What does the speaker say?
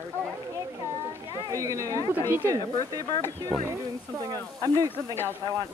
Are you gonna make it a birthday barbecue or are you doing something else? I'm doing something else. I want.